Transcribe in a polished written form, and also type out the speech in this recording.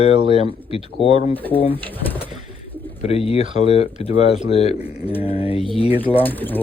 Підкормку. Приїхали, підвезли їдла.